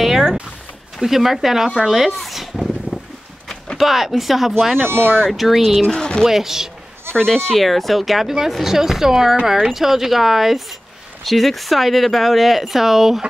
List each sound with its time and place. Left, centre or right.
0.0 s a sound: centre
1.0 s speech: centre
1.8 s a sound: centre
3.7 s speech: centre
5.0 s speech: centre
5.3 s speech: centre
6.2 s speech: centre
7.3 s speech: centre